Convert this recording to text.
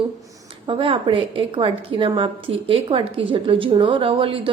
હવે આપણે એક વાટકીના માપથી એક વાટકી જેટલો ઝીણો રવો લીધો.